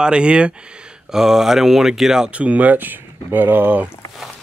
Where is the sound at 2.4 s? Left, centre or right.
Right.